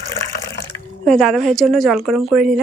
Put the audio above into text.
এবার দাদাভাইয়ের জন্য জল গরম করে নিলাম।